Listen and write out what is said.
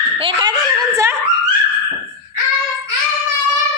ए, काय झालं तुमचं?